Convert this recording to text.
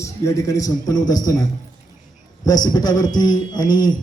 या ठिकाणी संपन्न होत असताना व्यासपीठावरती आणि.